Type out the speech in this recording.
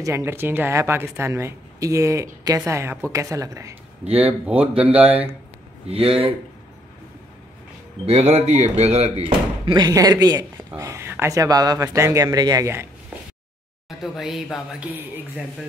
Gender change आया है पाकिस्तान में, ये कैसा है, आपको कैसा लग रहा है? ये बहुत गंदा है, ये बेगैरती है, बेगैरती। बेगैरती है। हाँ। अच्छा बाबा फर्स्ट टाइम कैमरे के आगे आए। तो भाई बाबा की एग्जाम्पल।